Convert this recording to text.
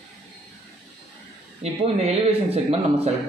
இப்போ இந்த elevation segment நம்ம செலக்ட்.